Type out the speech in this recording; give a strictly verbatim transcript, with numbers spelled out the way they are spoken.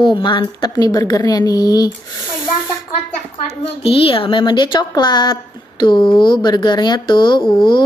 Mantep nih burgernya nih. Ada coklat-coklatnya gitu. Iya, memang dia coklat. Tuh burgernya tuh. Uh.